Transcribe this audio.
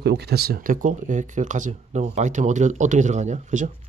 오케이, 됐어요. 됐고, 예, 가세요. 넘어. 아이템 어디 어떤 게 들어가냐, 그죠?